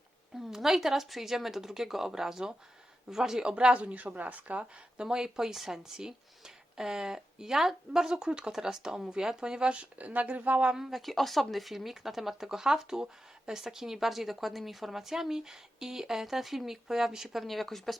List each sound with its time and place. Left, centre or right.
0.3 s speech: centre
3.4 s speech: right
4.9 s speech: centre
10.0 s speech: right
10.8 s speech: centre
11.0 s speech: centre